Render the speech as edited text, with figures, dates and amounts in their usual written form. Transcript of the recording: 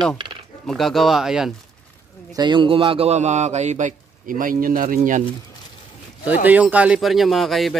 Magagawa, ayan. Sa yung gumagawa mga ka-e-bike, i-mine nyo na rin yan. So ito yung caliper niya mga ka-e-bike.